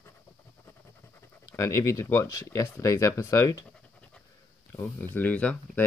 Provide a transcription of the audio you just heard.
And if you did watch yesterday's episode, oh, there's a loser.